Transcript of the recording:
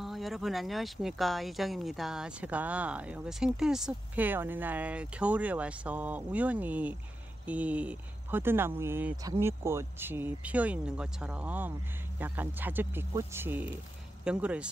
여러분 안녕하십니까, 이정입니다. 제가 여기 생태숲에 어느 날 겨울에 와서 우연히 이 버드나무에 장미꽃이 피어 있는 것처럼 약간 자주빛 꽃이 연그러.